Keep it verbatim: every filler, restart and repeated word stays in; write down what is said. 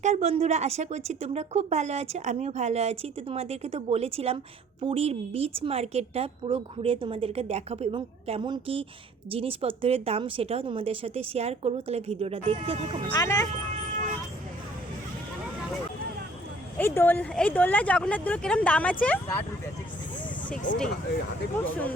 নমস্কার বন্ধুরা, আশা করছি তোমরা খুব ভালো আছো, আমিও ভালো আছি। তো তোমাদেরকে তো বলেছিলাম পুরীর বিচ মার্কেটটা পুরো ঘুরে তোমাদেরকে দেখাবো এবং কেমন কি জিনিসপত্রের দাম সেটাও তোমাদের সাথে শেয়ার করবো। তাহলে ভিডিওটা দেখতে থাকো। আনা এই দোল এই দোলনা জগন্নাথ দোল কিরম দাম আছে? সিক্সটি। খুব সুন্দর।